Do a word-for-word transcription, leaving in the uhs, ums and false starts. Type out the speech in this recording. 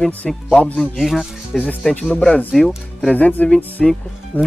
vinte e cinco povos indígenas existentes no Brasil, trezentos e vinte e cinco.